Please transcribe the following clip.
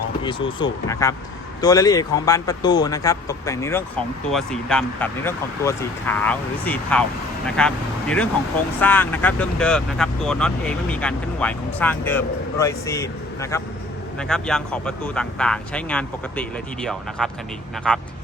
ของ Isuzu นะครับตัวรายละเอียดของบานประตูนะครับตกแต่งในเรื่องของตัวสีดำตัดในเรื่องของตัวสีขาวหรือสีเทานะครับในเรื่องของโครงสร้างนะครับเดิมๆนะครับตัวน็อตเองไม่มีการเคลื่อนไหวโครงสร้างเดิมรอยซีลนะครับยางขอบประตูต่างๆ ใช้งานปกติเลยทีเดียวนะครับคันนี้นะครับ